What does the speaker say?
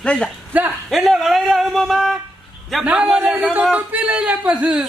લઈ જા. જા. એટલે વળાઈ રહ્યો મામા. ના વળાઈ તો ટોપી લઈ લે પછી.